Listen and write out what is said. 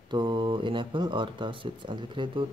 To enable or to switch until gray to